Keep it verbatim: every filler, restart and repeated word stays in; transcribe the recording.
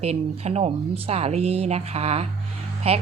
เป็นขนมสาลี่นะคะ แพ็ค